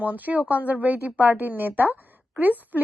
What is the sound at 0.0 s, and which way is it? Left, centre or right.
A woman's voice, right.